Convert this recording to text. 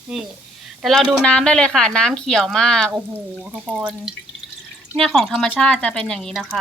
นี่แต่เราดูน้ำได้เลยค่ะ น้ำเขียวมาก โอ้โหทุกคน เนี่ยของธรรมชาติจะเป็นอย่างนี้นะคะ